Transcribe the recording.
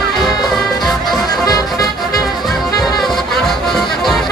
(no speech)